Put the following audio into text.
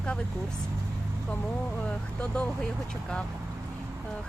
Цікавий курс. Кому хто довго його чекав.